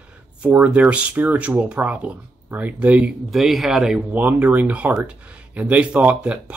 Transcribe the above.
for their spiritual problem, right? They had a wandering heart, and they thought that